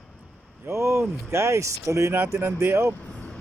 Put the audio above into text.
Yun, guys, tuloy natin ang day off.